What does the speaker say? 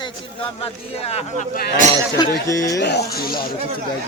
আচ্ছা, দেখি আরো কিছু।